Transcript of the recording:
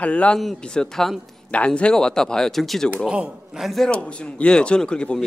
환란 비슷한 난세가 왔다 봐요. 정치적으로. 난세라고 보시는군요. 예, 저는 그렇게 봅니다.